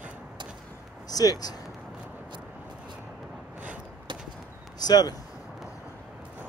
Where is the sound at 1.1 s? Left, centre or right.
Left.